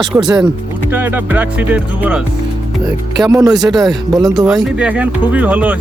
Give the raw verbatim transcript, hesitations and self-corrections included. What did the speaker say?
চাষ করছেন? ভুট্টা এটা ব্র্যাক সিডের যুবরাজ। কেমন হয়েছে এটা বলেন তো ভাই? আপনি দেখেন, খুবই ভালো।